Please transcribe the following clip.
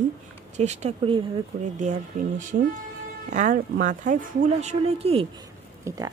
চেষ্টা করি এভাবে করে দেওয়ার ফিনিশিং। আর মাথায় ফুল আসলে কি এটা।